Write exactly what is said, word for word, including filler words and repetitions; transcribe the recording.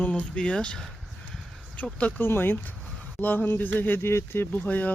Bir yer. Çok takılmayın. Allah'ın bize hediye ettiği bu hayat.